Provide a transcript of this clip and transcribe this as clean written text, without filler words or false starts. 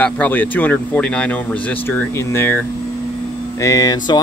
Got probably a 249 ohm resistor in there. And so